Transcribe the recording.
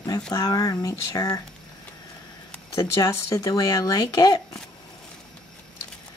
My flower and make sure it's adjusted the way I like it.